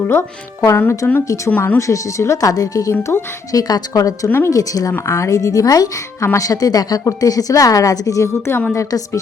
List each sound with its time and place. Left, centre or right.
0.1 s speech: left
1.9 s a woman's voice: left
2.9 s speech: left
3.5 s a woman's voice: left
4.3 s speech: left
4.5 s a woman's voice: left